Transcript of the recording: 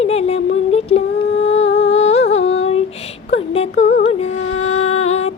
ముంగిట్లో కొండకోన.